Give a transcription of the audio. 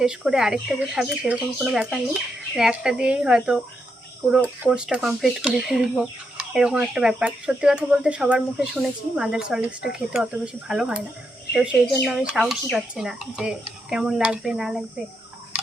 শেষ করে আরেকটা যে খাবি সেরকম কোনো ব্যাপার নেই, মানে একটা দিয়েই হয়তো পুরো কোর্সটা কমপ্লিট করে ফেলবো, এরকম একটা ব্যাপার। সত্যি কথা বলতে সবার মুখে শুনেছি মাদার্স হরলিক্সটা খেতে অত বেশি ভালো হয় না, তো সেই জন্য আমি সাহসই পাচ্ছি না যে কেমন লাগবে না লাগবে।